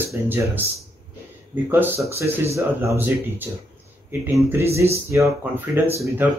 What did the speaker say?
Dangerous because success is a lousy teacher. It increases your confidence without